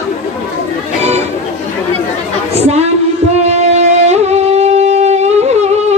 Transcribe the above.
Sampun.